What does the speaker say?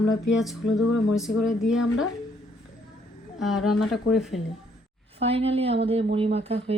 আমরা পেঁয়াজ, হলুদ গুঁড়ো, মরিচ গুঁড়ো দিয়ে আমরা রান্নাটা করে ফেলি। ফাইনালি আমাদের মুড়ি মাখা হয়ে।